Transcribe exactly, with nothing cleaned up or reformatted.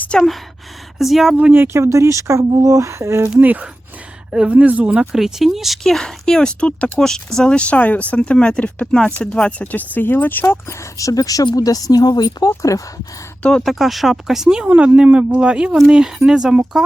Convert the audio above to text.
З яблуні, яке в доріжках було, в них внизу накриті ніжки. І ось тут також залишаю сантиметрів п'ятнадцять-двадцять ось цих гілочок, щоб якщо буде сніговий покрив, то така шапка снігу над ними була, і вони не замокали.